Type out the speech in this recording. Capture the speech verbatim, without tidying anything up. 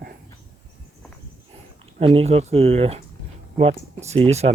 อันนี้ก็คือ วัดศรีสัน